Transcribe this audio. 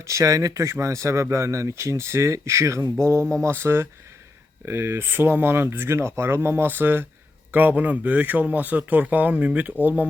Çiçəyini tökmənin səbəblərindən ikincisi işığın bol olmaması, sulamanın düzgün aparılmaması, qabının böyük olması, torpağın münbit olmaması.